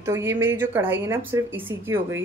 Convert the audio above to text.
तो ये मेरी जो कढ़ाई है ना, अब सिर्फ इसी की हो गई।